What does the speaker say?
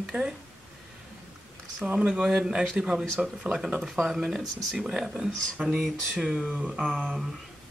Okay, so I'm gonna go ahead and actually probably soak it for like another 5 minutes and see what happens. I need to